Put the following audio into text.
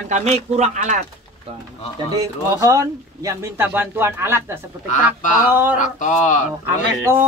Kami kurang alat. Jadi terus? Mohon yang minta bantuan alat seperti traktor, Ameko.